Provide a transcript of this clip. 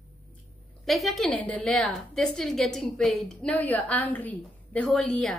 Life yake inaendelea. They're still getting paid. Now you are angry the whole year.